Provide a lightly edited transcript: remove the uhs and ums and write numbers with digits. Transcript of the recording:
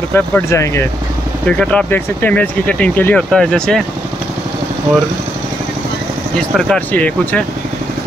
रुपये बढ़ जाएंगे। तो ये कटर आप देख सकते हैं मेज की कटिंग के लिए होता है जैसे, और इस प्रकार से ये कुछ है।